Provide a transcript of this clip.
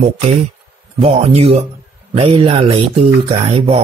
Một cái vỏ nhựa, đây là lấy từ cái vỏ.